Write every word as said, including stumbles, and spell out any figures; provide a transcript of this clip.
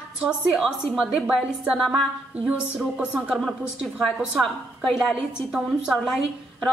छ सय अस्सी मध्ये बयालिस जनामा यस रोगको संक्रमण पुष्टि भएको छ। कैलाली, चितवन, सर्लाही र।